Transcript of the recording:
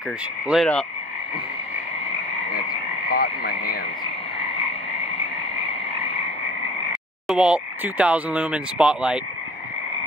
Lit up. And it's hot in my hands. DeWalt 2000 lumen spotlight.